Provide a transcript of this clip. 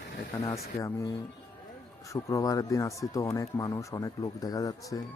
এখানে আজকে আমি শুক্রবারের দিন আসছি, তো অনেক মানুষ, অনেক লোক দেখা যাচ্ছে।